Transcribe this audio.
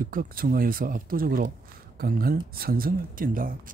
즉각 중화해서 압도적으로 강한 산성을 띈다.